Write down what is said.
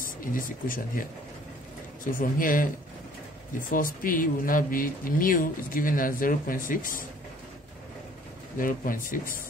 In this equation here. So from here, the force P will now be, the mu is given as 0.6, 0.6.